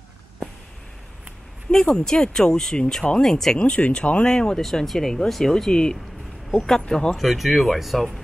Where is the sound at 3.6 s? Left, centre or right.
Left.